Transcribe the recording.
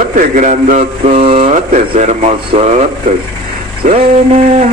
Grandototes, hermosotes.